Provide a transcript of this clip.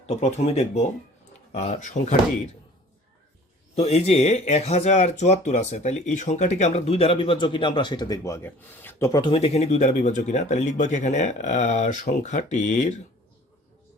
তো প্রথমে দেখব সংখ্যাটির, তো এই যে 1074 আছে, তাহলে এই সংখ্যাটিকে আমরা 2 দ্বারা বিভাজ্য কিনা আমরা সেটা দেখবো আগে। তো প্রথমে দেখে নিই 2 দ্বারা বিভাজ্য কিনা। তাহলে লিখবো কি এখানে সংখ্যাটির